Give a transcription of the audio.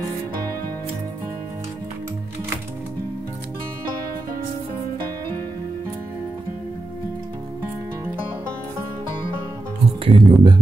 Oke, ini udah.